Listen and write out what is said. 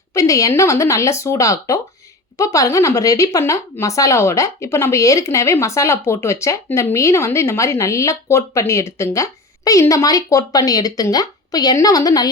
இப்போ இந்த எண்ணெய் வந்து நல்லா சூடாகட்டும். இப்போ பாருங்கள், நம்ம ரெடி பண்ண மசாலாவோட இப்போ நம்ம ஏற்கனவே மசாலா போட்டு வச்ச இந்த மீனை வந்து இந்த மாதிரி நல்லா கோட் பண்ணி எடுத்துங்க. இப்போ இந்த மாதிரி கோட் பண்ணி எடுத்துங்க. இப்போ எண்ணெய் வந்து நல்லா